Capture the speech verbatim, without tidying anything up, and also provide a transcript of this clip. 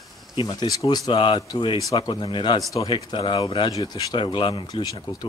Imate iskustva, a tu je i svakodnevni rad, sto hektara obrađujete, što je uglavnom ključna kultura?